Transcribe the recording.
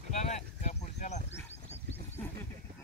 तुला नाही, त्या पुढच्याला.